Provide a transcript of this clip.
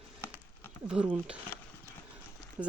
В ґрунт.